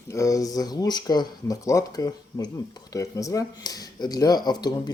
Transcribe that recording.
Заглушка, накладка, можна, ну, хто як назве, для автомобіля.